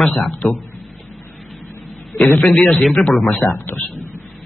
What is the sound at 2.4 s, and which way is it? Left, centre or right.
Speech, centre.